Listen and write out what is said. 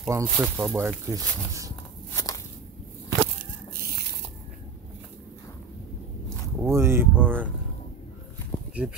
And pepper by Christmas. Whole heap of work. Gypsum.